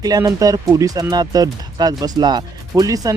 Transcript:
ऐकल्यानंतर पोलिसांना तर धक्काच बसला. पोलिसांनी.